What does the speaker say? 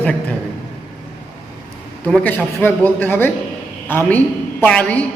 থাকতে হবে। তোমাকে সবসময় বলতে হবে আমি পারি।